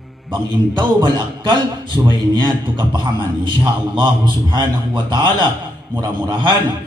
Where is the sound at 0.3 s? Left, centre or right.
Right.